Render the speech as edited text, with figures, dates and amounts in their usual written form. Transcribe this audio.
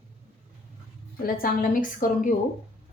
याला चांगलं मिक्स करून घेऊ.